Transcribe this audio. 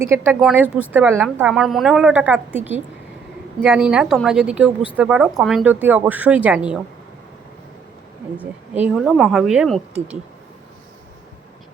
দিকেরটা গণেশ বুঝতে পারলাম, তা আমার মনে হলো ওটা কার্তিকই, জানি না। তোমরা যদি কেউ বুঝতে পারো কমেন্ট অতি অবশ্যই জানিও। এই যে এই হলো মহাবীরের মূর্তিটি।